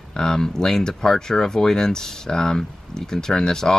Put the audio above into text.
Lane departure avoidance, you can turn this off.